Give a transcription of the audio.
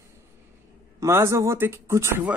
Mas eu vou ter que cultivar.